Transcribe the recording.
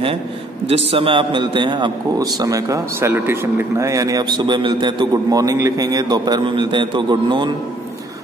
हैं। जिस समय आप मिलते हैं आपको उस समय का सैल्यूटेशन लिखना है, यानी आप सुबह मिलते हैं तो गुड मॉर्निंग लिखेंगे, दोपहर में मिलते हैं तो गुड नून।